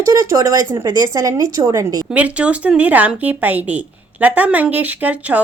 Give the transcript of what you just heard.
చూడవలసిన ప్రదేశాలన్నీ చూడండి. మీరు చూస్తుంది రామ్కీ పైడి, లతా మంగేష్కర్.